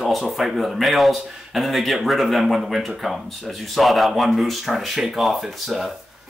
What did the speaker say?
Also fight with other males, and then they get rid of them when the winter comes. As you saw that one moose trying to shake off its